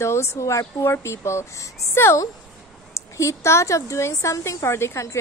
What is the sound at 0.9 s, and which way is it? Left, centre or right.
A woman's voice, left.